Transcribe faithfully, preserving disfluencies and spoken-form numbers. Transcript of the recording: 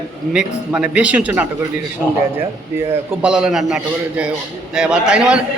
Mix মানে বেশি অঞ্চল নাটকের ডিরেকশন দেওয়া যায়, দিয়ে খুব ভালো লাগে নাটকের যে এবার তাই আমার।